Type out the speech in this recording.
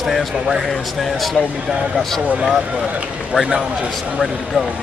Stance, my right hand stance slowed me down, got sore a lot, but right now I'm ready to go.